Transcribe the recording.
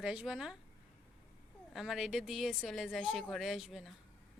আসবে না? আমার এটা দিয়ে চলে যায়, সে ঘরে আসবে না।